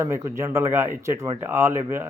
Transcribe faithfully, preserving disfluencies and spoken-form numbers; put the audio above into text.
మీకు జనరల్గా ఇచ్చేటువంటి ఆల్.